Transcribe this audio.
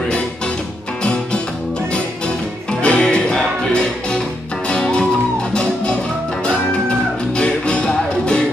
Be happy. In every life we